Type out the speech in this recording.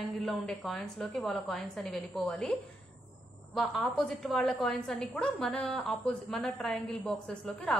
ట్రయాంగిల్లో ఉండే కాయిన్స్లోకి వాళ్ళ కాయిన్స్ అన్ని వెళ్ళిపోవాలి. ఆపోజిట్ వాళ్ళ కాయిన్స్ అన్ని కూడా మన ట్రయాంగిల్ బాక్సెస్లోకి.